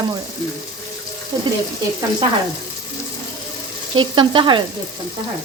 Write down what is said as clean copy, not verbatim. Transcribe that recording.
एक चमचा हळद. एक चमचा हळद. एक चमचा हळद.